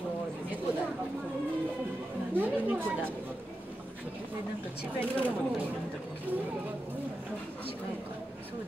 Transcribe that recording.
猫だ。マヌルネコだ。これなんかチベット猫がいるんだけど。違うか。そう。